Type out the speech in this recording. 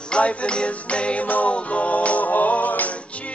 Life in his name, O Lord.